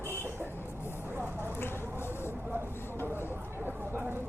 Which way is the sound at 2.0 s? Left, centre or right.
Left.